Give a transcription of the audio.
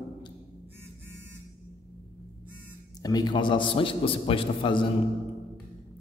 É meio que umas ações que você pode estar fazendo.